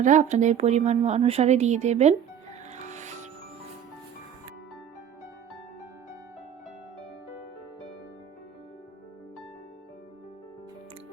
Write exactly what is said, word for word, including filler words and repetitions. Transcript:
আপনাদের পরিমাণ অনুসারে দিয়ে দেবেন।